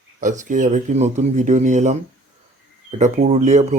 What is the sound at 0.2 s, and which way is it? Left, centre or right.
Speech, right.